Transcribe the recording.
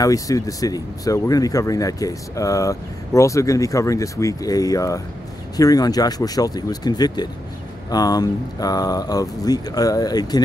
Now he sued the city. So we're going to be covering that case. We're also going to be covering this week a hearing on Joshua Schulte, who was convicted in